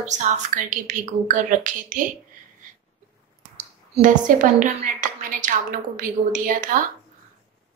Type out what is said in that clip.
साफ़ करके भिगो कर रखे थे। 10 से 15 मिनट तक मैंने चावलों को भिगो दिया था।